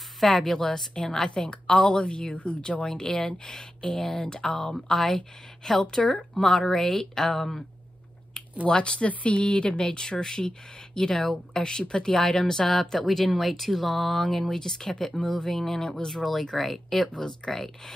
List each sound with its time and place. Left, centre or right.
0.2 s a woman's voice: centre
8.6 s a woman's voice: left
13.1 s speech: centre
17.1 s speech: centre